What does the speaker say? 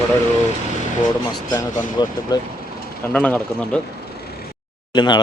ഇവിടെ ഒരു Ford Mustang convertible രണ്ടെണ്ണം കിടക്കുന്നുണ്ട്.